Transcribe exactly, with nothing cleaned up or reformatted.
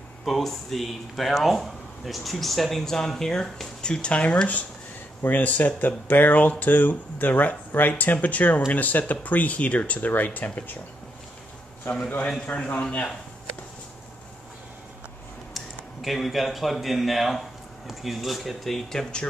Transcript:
Both the barrel, there's two settings on here, two timers. We're gonna set the barrel to the right, right temperature, and we're gonna set the preheater to the right temperature. So I'm gonna go ahead and turn it on now. Okay, we've got it plugged in now. If you look at the temperature